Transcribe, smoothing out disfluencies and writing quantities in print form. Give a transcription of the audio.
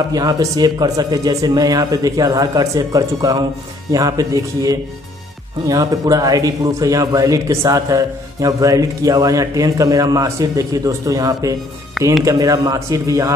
आप यहाँ पे सेव कर सकते हैं। जैसे मैं यहाँ पे देखिए आधार कार्ड सेव कर चुका हूँ। यहाँ पे देखिए यहाँ पे पूरा आईडी प्रूफ है, यहाँ वैलिड के साथ है, यहाँ वैलिड किया हुआ है। यहाँ 10th का मेरा मार्कशीट देखिए दोस्तों, यहाँ पे 10th का मेरा मार्कशीट भी यहाँ।